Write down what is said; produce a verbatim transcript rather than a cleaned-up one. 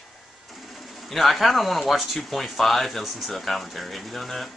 You know, I kind of want to watch two point five and listen to the commentary. Have you done that?